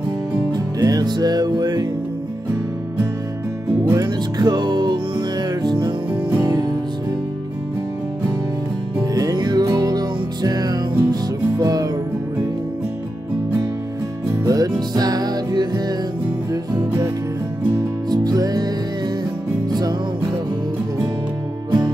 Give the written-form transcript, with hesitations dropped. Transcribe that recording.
to dance that way when it's cold and there's no music in your old hometown so far away. But inside your head there's a record that's playing a song called Hold On.